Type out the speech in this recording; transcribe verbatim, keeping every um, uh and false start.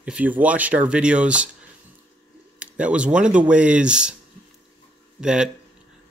If you've watched our videos, that was one of the ways that